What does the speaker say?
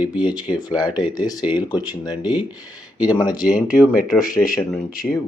BHK flat అయితే సేల్కి వచ్చిందండి. ఇది మన JNTU metro station నుంచి